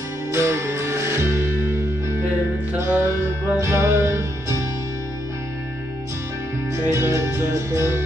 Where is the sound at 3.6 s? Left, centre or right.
Right.